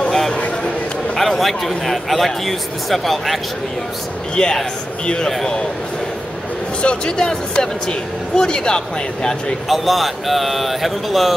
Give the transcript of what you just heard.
I don't like doing that. I like to use the stuff I'll actually use. Yes, beautiful. Yeah. So 2017, what do you got planned, Patrick? A lot. Heaven Below.